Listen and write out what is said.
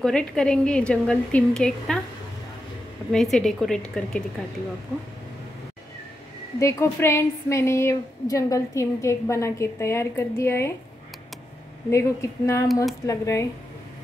Decorate करेंगे। जंगल theme cake था, अब मैं इसे डेकोरेट करके दिखाती हूँ आपको। देखो फ्रेंड्स, मैंने ये जंगल थीम केक बना के तैयार कर दिया है। देखो कितना मस्त लग रहा है।